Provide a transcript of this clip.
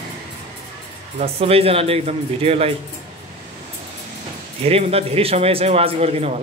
ल सबैजनाले एकदम भिडियोलाई धेरैभन्दा धेरै समय चाहिँ वाच गरिदिनु होला।